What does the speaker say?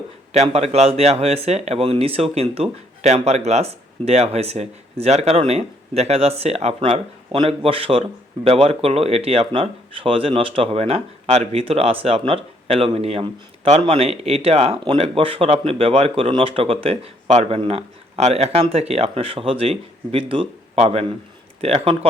Temper glass দেওয়া হয়েছে এবং নিচেও কিন্তু টেম্পার গ্লাস দেওয়া হয়েছে, যার কারণে দেখা যাচ্ছে আপনার অনেক বছর ব্যবহার করলেও এটি আপনার সহজে নষ্ট হবে না। আর ভিতরে আছে আপনার অ্যালুমিনিয়াম, তার মানে এটা অনেক বছর আপনি ব্যবহার করে নষ্ট করতে পারবেন না। আর এখান থেকে আপনি সহজেই বিদ্যুৎ পাবেন। তো এখন।